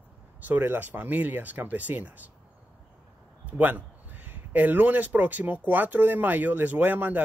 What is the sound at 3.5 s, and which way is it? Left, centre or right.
Speech, right.